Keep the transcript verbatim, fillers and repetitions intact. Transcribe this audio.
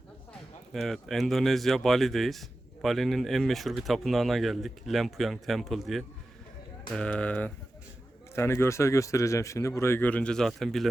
Evet, Endonezya Bali'deyiz. Bali'nin en meşhur bir tapınağına geldik. Lempuyang Temple diye. Ee, bir tane görsel göstereceğim şimdi. Burayı görünce zaten bilen.